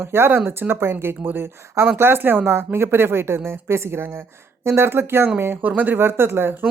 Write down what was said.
யார் அந்த சின்ன பையன் கேட்கும்போது அவன் கிளாஸ்லேயே அவன் தான் மிகப்பெரிய ஃபைட்டர்னு பேசிக்கிறாங்க. இந்த இடத்துல கியாங்குமே ஒரு மாதிரி வருத்தத்தில்.